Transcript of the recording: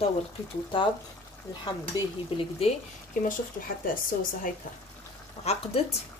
تو لقيتو طاب اللحم باهي بالكدا، كما شفتوا حتى الصوص هيكا عقدت.